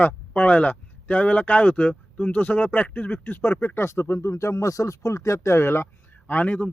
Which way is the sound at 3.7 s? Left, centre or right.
Left.